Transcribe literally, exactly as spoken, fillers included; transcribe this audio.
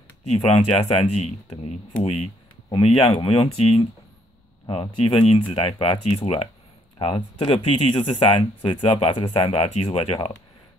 Z prime 加三 z 等于负一。我们一样，我们用积啊积分因子来把它积出来。好，这个 P T 就是三，所以只要把这个三把它积出来就好了。